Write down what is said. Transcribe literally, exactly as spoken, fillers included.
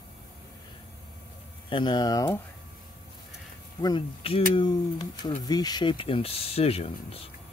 And now we're going to do sort of V-shaped incisions.